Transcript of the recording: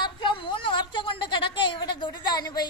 വർഷം 3 വർഷം കൊണ്ട് കിടക്ക ഇവിടെ ദുരിതം അനുഭവിക്കും.